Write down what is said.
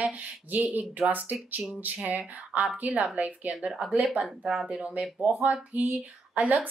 ये एक drastic change है आपकी लव लाइफ के अंदर। अगले 15 दिनों में बहुत ही अलग।